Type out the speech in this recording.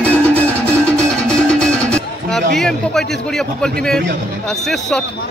BM properties Garia football টিমের শেষ shot.